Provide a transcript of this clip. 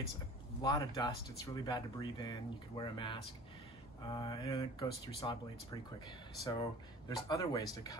It's a lot of dust. It's really bad to breathe in. You could wear a mask. And it goes through saw blades pretty quick. So there's other ways to cut.